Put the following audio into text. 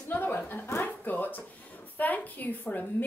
Another one, and I've got thank you for amazing.